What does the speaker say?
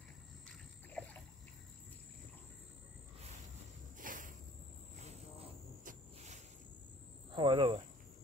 Ovo je dobro.